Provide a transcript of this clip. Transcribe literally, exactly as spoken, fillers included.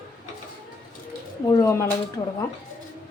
മുഴുവൻ മുളക് ഇട്ട് കൊടുക്കാം.